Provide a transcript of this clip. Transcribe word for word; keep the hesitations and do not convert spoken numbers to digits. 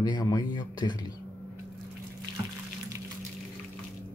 عليها مية بتغلي.